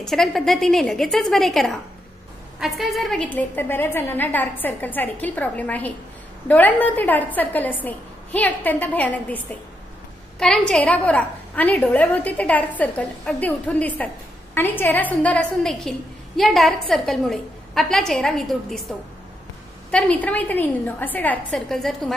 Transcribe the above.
Natural पद्धतीने लगेचच बरे करा. आजकाल जर बघितले तर बऱ्याच जणांना डार्क सर्कलचा देखील प्रॉब्लेम आहे. डोळ्यांभोवती डार्क सर्कल असणे हे अत्यंत भयानक दिसते, कारण चेहरा गोरा आणि डोळ्याभोवती ते डार्क सर्कल अगदी उठून दिसतात आणि चेहरा सुंदर असून देखील या डार्क सर्कलमुळे आपला चेहरा विद्रूप दिसतो. तर मित्रमैत्रिणींनो, असे डार्क सर्कल जर तुम्हाला